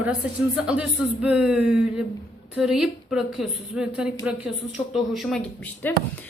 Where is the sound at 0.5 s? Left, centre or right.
Centre.